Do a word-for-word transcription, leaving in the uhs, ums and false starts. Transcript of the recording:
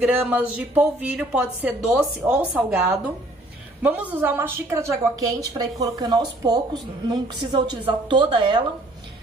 Gramas de polvilho, pode ser doce ou salgado. Vamos usar uma xícara de água quente para ir colocando aos poucos, não precisa utilizar toda ela.